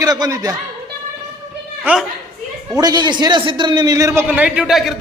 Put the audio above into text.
ಇರಕ್ ಬಂದಿದ್ಯಾ? ಹಾ, ಹುಡುಗಿಗೆ ಸೀರಿಯಸ್ ಇದ್ರೆ ನೀನು ಇಲ್ಲಿರ್ಬೇಕು, ನೈಟ್ ಡ್ಯೂಟಿ ಹಾಕಿರ್ತ.